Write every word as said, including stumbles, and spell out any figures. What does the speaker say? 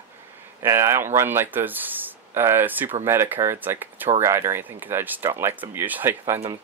And I don't run like those uh, super meta cards like Tour Guide or anything because I just don't like them usually. I find them